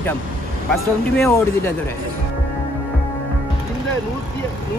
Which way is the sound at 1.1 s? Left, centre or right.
Centre.